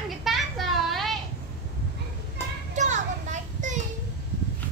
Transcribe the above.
Cái tát rồi ấy. Cho còn đánh.